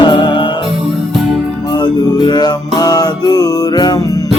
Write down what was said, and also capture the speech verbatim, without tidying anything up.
మధుర మధురం.